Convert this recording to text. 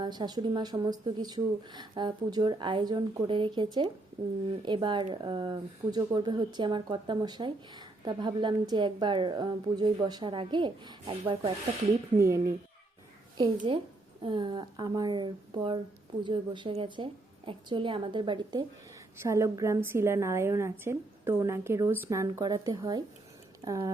শাশুড়ি মা সমস্ত কিছু পুজোর আয়োজন করে রেখেছে। এবার পুজো করবে হচ্ছে আমার কর্তামশাই। তা ভাবলাম যে একবার পুজোয় বসার আগে একবার কয়েকটা ক্লিপ নিয়ে নিই। এই যে আমার বর পুজোয় বসে গেছে। অ্যাকচুয়ালি আমাদের বাড়িতে শালগ্রাম শিলা নারায়ণ আছেন, তো ওনাকে রোজ স্নান করাতে হয়।